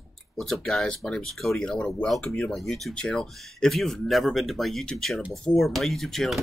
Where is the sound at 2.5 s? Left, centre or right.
Centre.